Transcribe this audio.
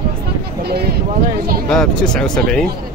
باب 79.